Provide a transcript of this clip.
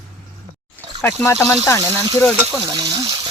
Cut ಮಾತ ಮಂತಾಂಡೆ ನಾನು ತಿರೋದಕ್ಕೊಂದ ನೀನು.